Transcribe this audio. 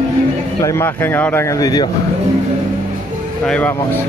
La imagen ahora en el vídeo. Ahí vamos.